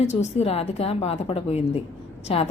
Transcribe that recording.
చూసి రాధిక బాధపడబోయింది. చేత.